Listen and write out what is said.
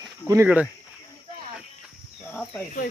कुणीकडे?